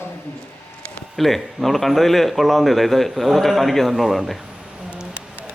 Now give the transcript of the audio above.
അല്ലേ? നമ്മൾ കണ്ടതിൽ കൊള്ളാവുന്ന ഇതൊക്കെ കാണിക്കാൻ വേണ്ടേ?